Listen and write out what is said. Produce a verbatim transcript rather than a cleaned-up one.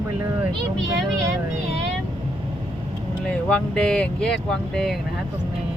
ไปเลยตรงไปเลย เลยวังแดง แยกวังแดงนะคะ ตรงนี้